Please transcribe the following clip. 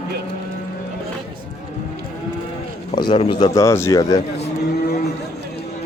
Pazarımızda daha ziyade.